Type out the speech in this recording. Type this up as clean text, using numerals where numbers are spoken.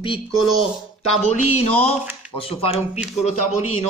Piccolo tavolino? Posso fare un piccolo tavolino?